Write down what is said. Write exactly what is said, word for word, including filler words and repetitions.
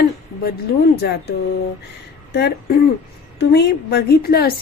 बदलून जातं. तर तुम्ही बघितलं असेल.